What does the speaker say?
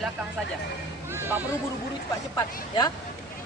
Belakang saja. Tak perlu buru-buru cepat-cepat ya.